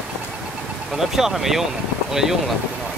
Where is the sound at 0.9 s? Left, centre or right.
Centre.